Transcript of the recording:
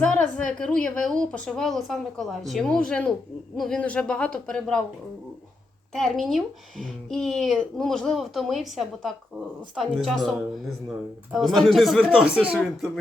Зараз керує ВО Пошивайло Олександр Миколайович. Йому вже ну він вже багато перебрав термінів і, ну, можливо, втомився, бо так останнім Не часом. знаю, не знаю. До мене не Останнім часом креативу. звертався, що він там.